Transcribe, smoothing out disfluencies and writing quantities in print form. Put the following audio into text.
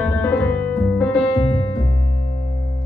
(no speech)